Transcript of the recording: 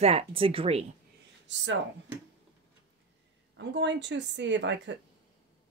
That degree. So I'm going to see if I could.